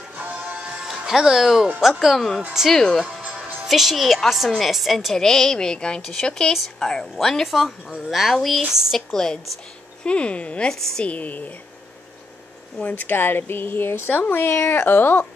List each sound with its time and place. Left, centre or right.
0.1 s music: right
0.9 s speech: centre
3.1 s speech: centre
6.5 s speech: centre
9.1 s speech: centre
10.7 s speech: centre
11.1 s speech: left
12.8 s speech: left